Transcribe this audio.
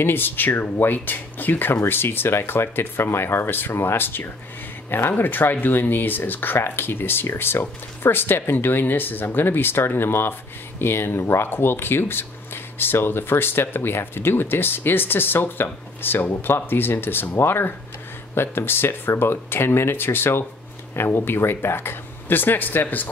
Miniature white cucumber seeds that I collected from my harvest from last year. And I'm going to try doing these as Kratky this year. So first step in doing this is I'm going to be starting them off in rock wool cubes. So the first step that we have to do with this is to soak them. So we'll plop these into some water, let them sit for about 10 minutes or so, and we'll be right back. This next step is